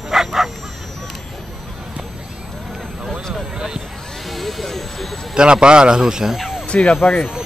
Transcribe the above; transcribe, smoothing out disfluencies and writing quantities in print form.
Están apagadas las luces, ¿eh? Sí, la apagué.